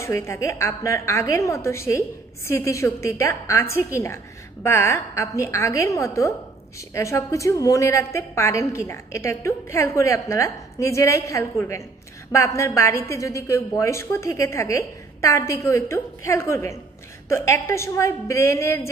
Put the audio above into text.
হয়ে থাকে, আপনার আগের মতো সেই স্মৃতিশক্তিটা আছে কি না, বা আপনি আগের মতো সব কিছু মনে রাখতে পারেন কি না, এটা একটু খেয়াল করে আপনারা নিজেরাই খেয়াল করবেন, বা আপনার বাড়িতে যদি কেউ বয়স্ক থেকে থাকে তার দিকেও একটু খেয়াল করবেন। তো একটা সময় ব্রেনের যে